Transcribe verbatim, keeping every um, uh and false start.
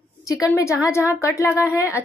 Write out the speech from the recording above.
Chicken में जहाँ जहाँ कट लगा है।